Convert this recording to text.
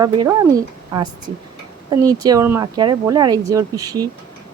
বেরো, আমি আসছি। তো নিচে ওর মাকে আরে বলে, আর এই যে ওর পিসি।